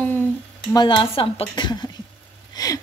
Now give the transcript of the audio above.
Malasa ang pagkain.